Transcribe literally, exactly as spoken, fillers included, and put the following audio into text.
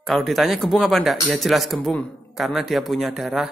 Kalau ditanya gembung apa enggak? Ya jelas gembung, karena dia punya darah.